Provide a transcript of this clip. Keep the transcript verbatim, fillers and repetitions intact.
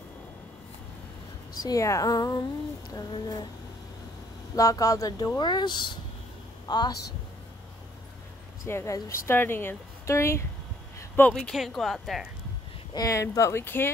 So yeah, um, I'm gonna lock all the doors. Awesome. So yeah, guys, we're starting in three, but we can't go out there. And, but we can't.